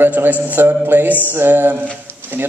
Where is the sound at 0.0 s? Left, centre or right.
Right.